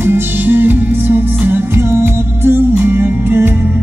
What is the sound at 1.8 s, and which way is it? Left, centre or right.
Music, right.